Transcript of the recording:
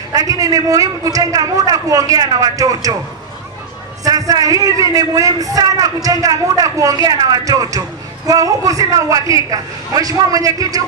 Lakini ni muhimu kutenga muda kuongea na watoto. Sasa hivi ni muhimu sana kutenga muda kuongea na watoto. Kwa huku sina uhakika, Mheshimiwa Mwenyekiti.